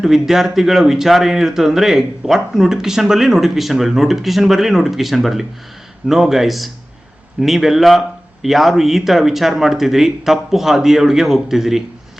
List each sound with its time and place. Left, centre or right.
0.0 s speech: centre